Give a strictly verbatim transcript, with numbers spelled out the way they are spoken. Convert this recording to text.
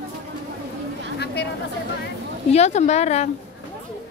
Iya sembarang.